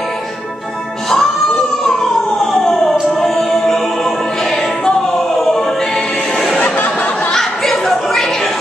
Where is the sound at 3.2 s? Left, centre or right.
Centre.